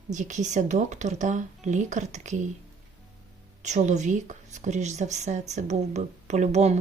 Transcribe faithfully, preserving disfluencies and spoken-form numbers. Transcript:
Якийсь доктор, да? Лікар такий, чоловік, скоріш за все, це був би по-любому.